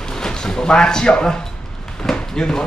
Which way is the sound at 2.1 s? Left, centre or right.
Centre.